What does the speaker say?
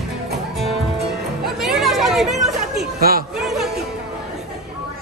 हाँ।